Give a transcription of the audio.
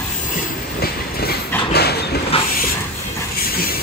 (no speech)